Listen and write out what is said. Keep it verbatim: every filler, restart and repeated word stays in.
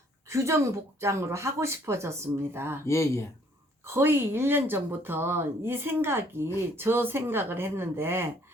규정 복장으로 하고 싶어졌습니다. 예, 예. 거의 일 년 전부터 이 생각이 저 생각을 했는데.